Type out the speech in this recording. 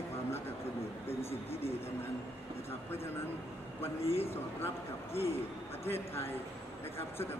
ความรักกับคนอื่นเป็นสิ่งที่ดีทั้งนั้นนะครับ เพราะฉะนั้นวันนี้สอดรับกับที่ประเทศไทยนะครับสนับ